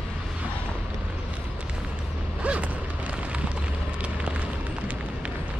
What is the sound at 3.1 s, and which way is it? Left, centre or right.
Eruption, right.